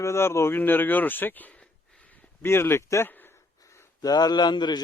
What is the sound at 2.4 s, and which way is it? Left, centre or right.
Speech, left.